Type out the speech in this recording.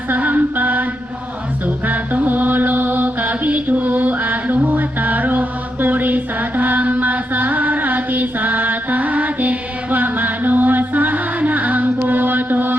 Sampanno sugato lokavidū anuttaro purisadammasārathi satthā devamanussānaṃ buddho